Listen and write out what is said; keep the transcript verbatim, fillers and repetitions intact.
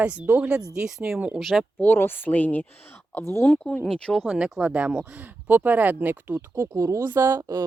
Весь догляд здійснюємо уже по рослині. В лунку нічого не кладемо. Попередник тут кукуруза.